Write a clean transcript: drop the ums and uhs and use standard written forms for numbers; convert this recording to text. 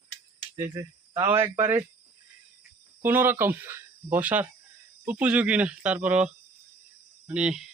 এই যে তাও একবারে কোনো রকম বসার উপযোগী না, তারপরও মানে।